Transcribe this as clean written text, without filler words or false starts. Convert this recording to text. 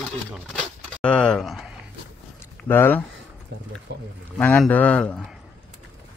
Dol. Dol. Mangan dol.